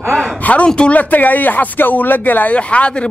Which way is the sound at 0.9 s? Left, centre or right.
Left.